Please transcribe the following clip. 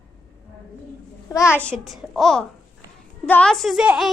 Raşit o. Daha size.